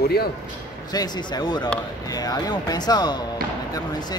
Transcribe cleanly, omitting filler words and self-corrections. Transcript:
Sí, sí, seguro. Habíamos pensado meternos en sexto.